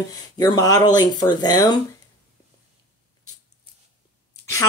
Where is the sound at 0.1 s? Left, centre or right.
Centre.